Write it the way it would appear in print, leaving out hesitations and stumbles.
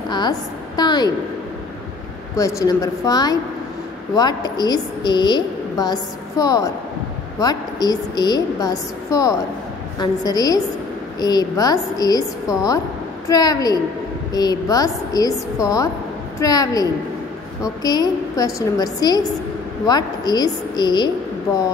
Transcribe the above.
Us time. Question number 5. What is a bus for? What is a bus for? Answer is, a bus is for traveling. A bus is for traveling. Okay. Question number 6. What is a ball?